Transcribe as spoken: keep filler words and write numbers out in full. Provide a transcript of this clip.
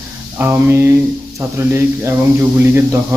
আওয়ামী ছাত্রলীগ এবং যুবলীগের দখল।